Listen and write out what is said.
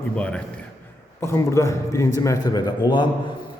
ibarətdir. Baxın, burada birinci mərtəbədə olan.